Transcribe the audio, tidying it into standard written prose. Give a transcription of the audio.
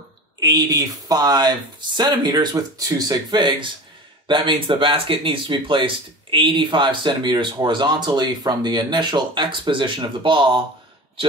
85 centimeters with 2 sig figs. That means the basket needs to be placed 85 centimeters horizontally from the initial X position of the ball,